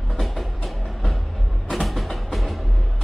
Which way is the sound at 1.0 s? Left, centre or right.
Centre.